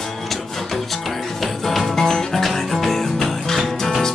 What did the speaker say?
Took my boots, cracked leather. I climbed up there, but.